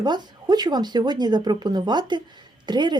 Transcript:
Вас хочу вам сьогодні запропонувати три